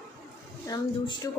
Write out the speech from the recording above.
এরম দুষ্টু।